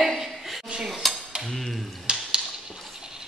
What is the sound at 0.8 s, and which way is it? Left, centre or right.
Cutlery, centre.